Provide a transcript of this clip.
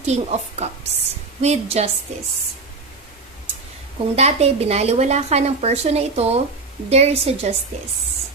King of Cups with Justice. Kung dati binaliwala ka ng person na ito, there is a justice.